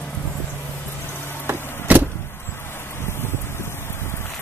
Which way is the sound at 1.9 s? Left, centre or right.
Right.